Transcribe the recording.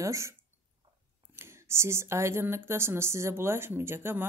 Siz aydınlıktasınız, size bulaşmayacak ama.